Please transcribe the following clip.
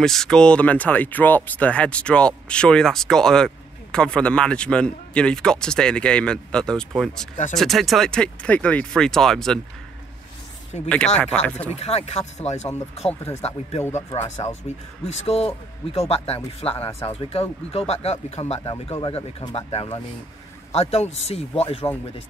We score, the mentality drops, the heads drop. Surely that's got to come from the management. You know, you've got to stay in the game at those points. To take the lead three times and we can't capitalise on the confidence that we build up for ourselves. We score, we go back down, we flatten ourselves. We go back up, we come back down, we go back up, we come back down. I mean, I don't see what is wrong with this.